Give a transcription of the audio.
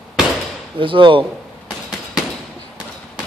Eso.